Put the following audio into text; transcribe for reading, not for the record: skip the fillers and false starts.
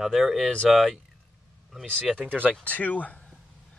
Now there is, let me see, I think there's like two